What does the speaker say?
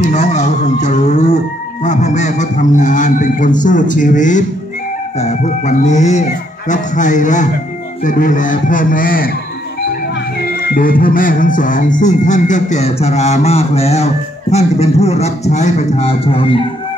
พี่น้องเราคงจะรู้ว่าพ่อแม่เขาทำงานเป็นคนสู้ชีวิต แต่พวกวันนี้แล้วใครล่ะจะดูแลพ่อแม่ ดูพ่อแม่ทั้งสอง ซึ่งท่านก็แก่ชรามากแล้ว ท่านก็เป็นผู้รับใช้ประชาชน